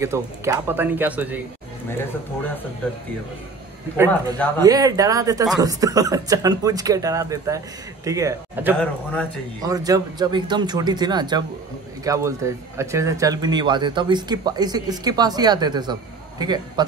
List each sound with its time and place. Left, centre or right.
0.0 s speech: centre
3.9 s speech: centre